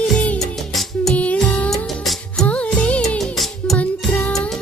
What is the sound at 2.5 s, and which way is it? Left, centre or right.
Music, left.